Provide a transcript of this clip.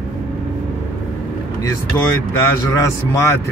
Не стоит даже рассматривать.